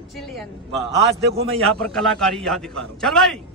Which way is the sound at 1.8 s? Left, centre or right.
Centre.